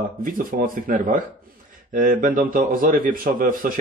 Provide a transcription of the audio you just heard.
Widzów o mocnych nerwach. Będą to ozory wieprzowe w sosie.